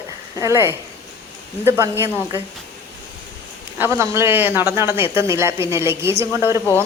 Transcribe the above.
അല്ലേ? എന്ത് ഭംഗിയാണ് നോക്ക്. അപ്പോൾ നമ്മൾ നടന്ന് നടന്ന് എത്തുന്നില്ല. പിന്നെ ലഗേജും കൊണ്ട് അവർ.